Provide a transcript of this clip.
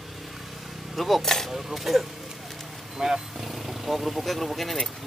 Kerupuk. Kerupuk. Merah. Oh, kerupuknya kerupuk ini nih.